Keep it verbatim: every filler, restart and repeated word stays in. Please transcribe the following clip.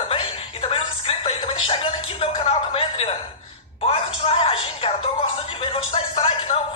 Também, e também os inscritos aí, também tá chegando aqui no meu canal também, Adriano. Pode continuar reagindo, cara. Tô gostando de ver, não vou te dar strike não.